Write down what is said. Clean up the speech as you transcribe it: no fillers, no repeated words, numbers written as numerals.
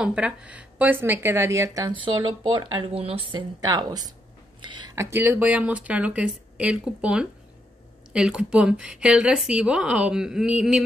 Compra, pues me quedaría tan solo por algunos centavos. Aquí les voy a mostrar lo que es el cupón, el recibo o mi.